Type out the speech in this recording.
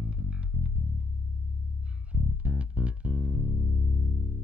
(no speech)